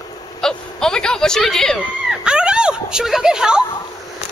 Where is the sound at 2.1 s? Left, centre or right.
Centre.